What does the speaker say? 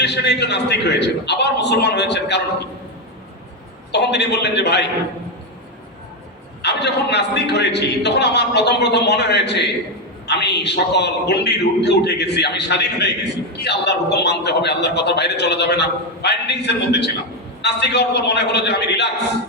শুনেই তো নাস্তিক হয়েছিল, আবার মুসলমান হয়েছেন, কারণ কি? তখন তিনি বললেন যে ভাই, আমি যখন নাস্তিক হয়েছি তখন আমার প্রথম প্রথম মনে হয়েছে আমি সকল গণ্ডির ঊর্ধ্বে উঠে গেছি, আমি স্বাধীন হয়ে গেছি, কি আল্লাহর হুকুম মানতে হবে, আল্লাহর কথা বাইরে চলা যাবে না, বাইন্ডিংস এর মধ্যে ছিলাম। নাস্তিক হওয়ার পর মনে হলো যে আমি রিল্যাক্স।